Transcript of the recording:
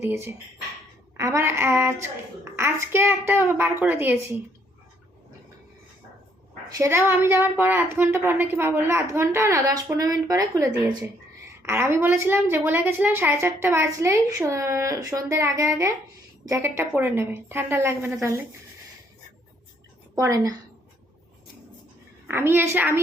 দিয়েছে। আবার আজকে একটা বার করে দিয়েছি, সেটাও আমি যাওয়ার পর আধ ঘন্টা পর নাকি মা বললো, আধ ঘন্টাও না, 10-15 মিনিট পরে খুলে দিয়েছে। আর আমি বলেছিলাম যে, বলে গেছিলাম 4:30 বাজলেই সন্ধ্যের আগে আগে জ্যাকেটটা পরে নেবে, ঠান্ডা লাগবে না তাহলে। পরে না। আমি এসে আমি।